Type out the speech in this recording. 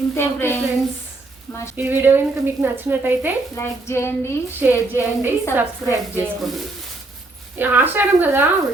ఇంతే ఫ్రెండ్స్. ఈ వీడియో కనుక మీకు నచ్చినట్టయితే లైక్ చేయండి, షేర్ చేయండి, సబ్స్క్రైబ్ చేసుకోండి. ఆషాఢం కదా.